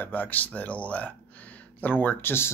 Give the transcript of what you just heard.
Bucks that'll work just